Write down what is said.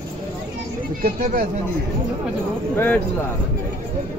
कितने पैसे दिए? 65,000।